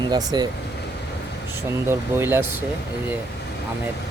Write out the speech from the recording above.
গাছে সুন্দর বইল আসছে, এই যে আমের।